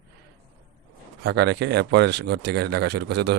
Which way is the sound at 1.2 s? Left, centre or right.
Right.